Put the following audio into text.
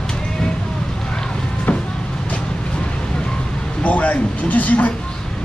无来，像这四尾。